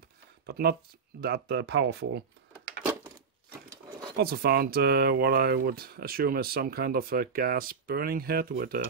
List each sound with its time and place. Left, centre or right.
0.5 s speech: right
4.2 s speech: right